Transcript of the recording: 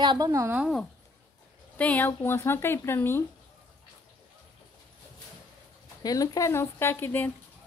Goiaba não, não, amor. Tem algumas, arranca aí pra mim. Ele não quer não ficar aqui dentro.